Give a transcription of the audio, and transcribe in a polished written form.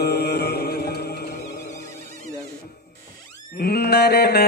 नर।